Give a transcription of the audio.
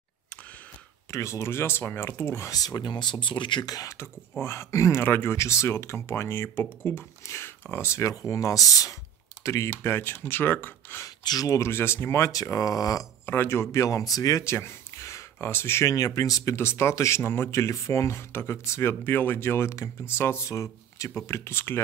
Приветствую, друзья, с вами Артур. Сегодня у нас обзорчик такого радиочасы от компании PopCube. Сверху у нас 3.5 джек. Тяжело, друзья, снимать. Радио в белом цвете. Освещение, в принципе, достаточно, но телефон, так как цвет белый, делает компенсацию, типа притускляет.